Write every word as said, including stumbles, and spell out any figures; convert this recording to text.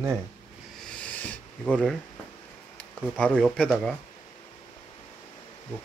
이거를 그 바로 옆에다가.